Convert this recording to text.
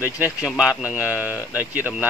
ដូច្នេះខ្ញុំបាទនឹងដែលជាតំណា